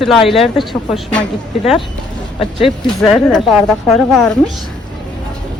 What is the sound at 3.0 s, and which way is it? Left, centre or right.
A woman's voice, centre.